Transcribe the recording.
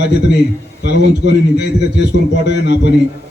బాధ్యతని తల వంచుకొని నిజాయితీగా చేసుకొని పోవడమే నా పని.